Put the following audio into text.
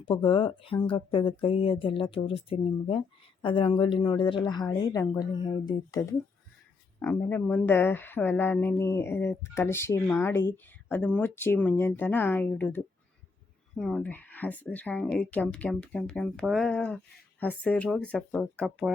ಕೆಂಪಗೆ ಹೆಂಗೆ ಆಗ್ತದೆ ಕೈ ಅದೆಲ್ಲ ತೋರಿಸ್ತೀನಿ ನಿಮ್ಗೆ. ಅದು ರಂಗೋಲಿ ನೋಡಿದ್ರಲ್ಲ, ಹಾಳೆ ರಂಗೋಲಿ ಇದು ಇತ್ತದು. ಆಮೇಲೆ ಮುಂದೆ ಅವೆಲ್ಲ ನೆನೆ ಕಲಸಿ ಮಾಡಿ ಅದು ಮುಚ್ಚಿ ಮುಂಜಾನೆ ತನಕ ಇಡೋದು. ನೋಡಿರಿ, ಹಸಿರು ಹ್ಯಾಂಗೆ ಕೆಂಪು ಕೆಂಪು ಕೆಂಪು ಕೆಂಪು ಹಸಿರು ಹೋಗಿ ಸ್ವಲ್ಪ ಕಪ್ಪು.